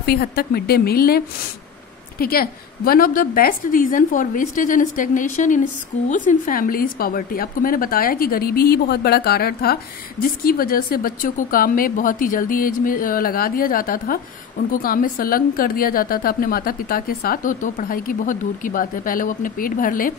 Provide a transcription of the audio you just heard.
काफ़ी हद तक mid day meal ने, ठीक है। One of the best reason for wastage and stagnation in schools in families poverty. आपको मैंने बताया कि गरीबी ही बहुत बड़ा कारण था जिसकी वजह से बच्चों को काम में बहुत ही जल्दी एज में लगा दिया जाता था, उनको काम में संलग्न कर दिया जाता था अपने माता पिता के साथ, तो पढ़ाई की बहुत दूर की बात है, पहले वो अपने पेट भर लें।